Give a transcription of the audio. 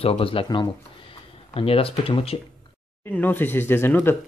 Absorbers like normal. And yeah, that's pretty much it. I didn't notice is there's another